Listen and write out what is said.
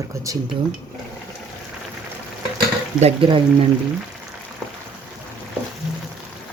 వచ్చిందో దగ్గర అయిందండి.